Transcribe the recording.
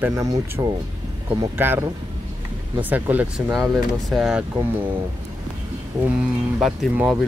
Pena mucho como carro, no sea coleccionable, no sea como un batimóvil.